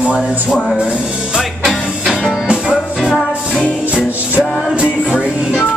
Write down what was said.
What it's worth. Person like me just trying to be free.